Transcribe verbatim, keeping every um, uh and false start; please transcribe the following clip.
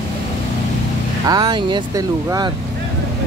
Ah, en este lugar.